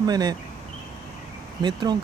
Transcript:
मैंने मित्रों।